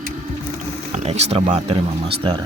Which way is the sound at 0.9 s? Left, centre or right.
Right.